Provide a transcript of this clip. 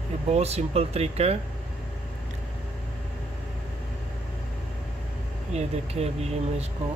ये बहुत सिंपल तरीका है। ये देखिए अभी ये मैं इसको।